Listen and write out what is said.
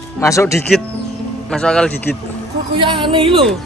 Masuk dikit. Masuk akal dikit. Kok koyo aneh lho.